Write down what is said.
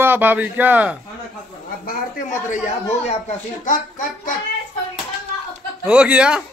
भाभी क्या? आप बाहर मत रहिए, आप हो गया आपका scene. Cut cut cut हो गया।